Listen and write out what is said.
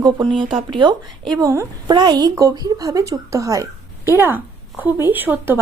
গোপনীয়তাপ্রিয় এবং প্রায়ই গভীরভাবে যুক্ত হয়। এরা খুবই সত্যবাদী।